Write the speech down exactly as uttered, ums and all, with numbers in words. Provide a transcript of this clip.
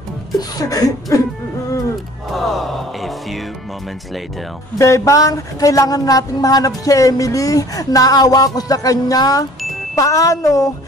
A few moments later. Bebang, kailangan nating mahanap si Emily. Naawa ko sa kanya. Paano?